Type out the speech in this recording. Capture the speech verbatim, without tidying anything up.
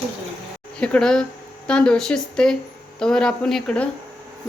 इकडं तांदूळ शिजते तवर आपण इकडं.